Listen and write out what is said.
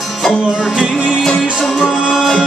For he's the one.